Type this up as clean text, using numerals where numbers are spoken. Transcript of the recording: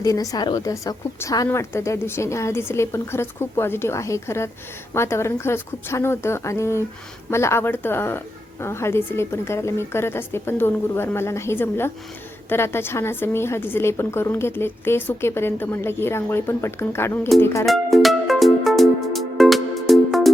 हळदीनं सारवते, असं खूप छान वाटतं त्या दिवशी. आणि हळदीचं लेपन खरंच खूप पॉझिटिव्ह आहे. खरंच वातावरण खरंच खूप छान होतं आणि मला आवडतं हळदीचं लेपन करायला. मी करत असते, पण 2 गुरुवार मला नाही जमलं. तर आता छान असं मी हळदीचं लेपन करून घेतले. ते सुकेपर्यंत म्हटलं की रांगोळी पण पटकन काढून घेते, कारण.